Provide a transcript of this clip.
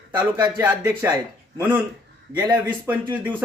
तालुक्याचे अध्यक्ष आहेत, म्हणून गेल्या 20-25 दिवसात.